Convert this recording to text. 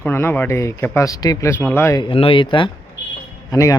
వాటి capacity plus మళ్ళీ ఎన్నో ఈత అని.